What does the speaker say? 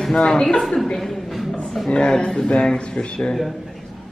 No. I think it's the bangs. Yeah, it's the bangs for sure. Yeah.